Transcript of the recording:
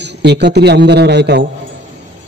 एका तरी आमदारावर आहे का हो?